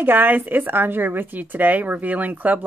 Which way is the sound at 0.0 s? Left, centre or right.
Right.